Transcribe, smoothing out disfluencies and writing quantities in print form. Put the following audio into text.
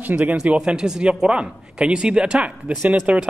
Against the authenticity of Quran. Can you see the attack, the sinister attack?